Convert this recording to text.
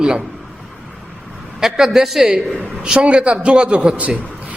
একটা দেশে সঙ্গে তার যোগাযোগ হচ্ছে।